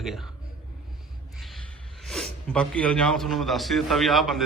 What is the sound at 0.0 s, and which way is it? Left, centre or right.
Speech, centre.